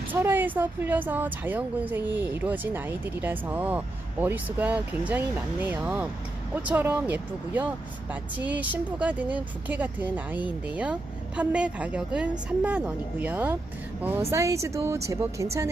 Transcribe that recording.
설화에서 풀려서 자연군생이 이루어진 아이들이라서 머릿수가 굉장히 많네요. 꽃처럼 예쁘고요. 마치 신부가 드는 부케 같은 아이인데요. 판매 가격은 3만원이고요. 사이즈도 제법 괜찮은.